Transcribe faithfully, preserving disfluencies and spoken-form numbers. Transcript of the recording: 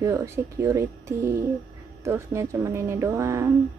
Biosecurity, toolsnya cuman ini doang.